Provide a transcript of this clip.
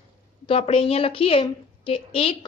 તો આપણે અહીંયા લખીએ કે એક.